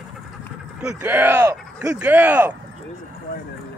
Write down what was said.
Good girl. Good girl. It is a quiet area.